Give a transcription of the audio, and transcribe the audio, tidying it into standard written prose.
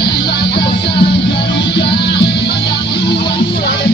(no speech)